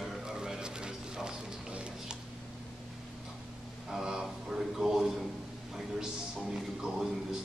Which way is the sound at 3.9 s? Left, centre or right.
Centre.